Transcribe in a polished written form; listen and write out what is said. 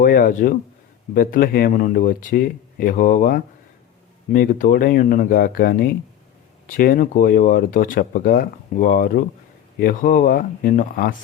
బోయజు బేత్లెహేము నుండి వచ్చి, యెహోవా మీకు తోడైయుండునుగాక అని చేను కోయువారితో చెప్పగా, వారు, యెహోవా నిన్ను.